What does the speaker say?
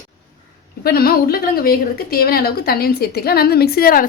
இப்போ நம்ம உருளைக்கிழங்கு வேகிறதுக்கு தேவையான அளவுக்கு தண்ணியும் சேர்த்துக்கலாம். நான் வந்து மிக்ஸி ஜார்.